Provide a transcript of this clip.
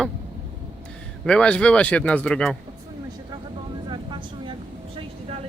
Wyłaź, wyłaź jedna z drugą. Odsuńmy się trochę, bo one zobacz, patrzą, jak przejść dalej.